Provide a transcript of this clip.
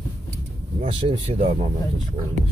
Машин сюда, мама, тут повно.